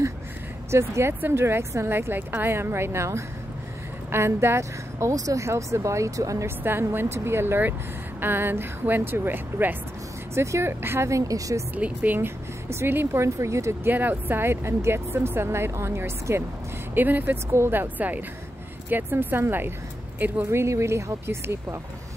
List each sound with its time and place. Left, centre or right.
0.7 s speech: right
6.6 s speech: right
10.3 s speech: right
11.7 s speech: right
12.6 s speech: right
13.8 s speech: right
20.4 s speech: right